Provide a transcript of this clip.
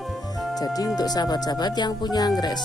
Jadi untuk sahabat-sahabat yang punya anggrek